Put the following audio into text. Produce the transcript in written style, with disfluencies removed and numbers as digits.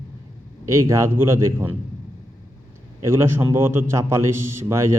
এই গাছগুলো দেখুন, এগুলো সম্ভবত চাপালিশ বা এই।